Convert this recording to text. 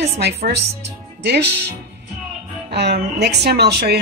This is my first dish. Next time I'll show you.